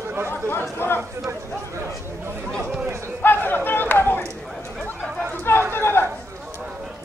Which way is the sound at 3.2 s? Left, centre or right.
Left.